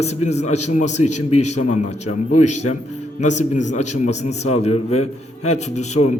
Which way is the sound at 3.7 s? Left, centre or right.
Left.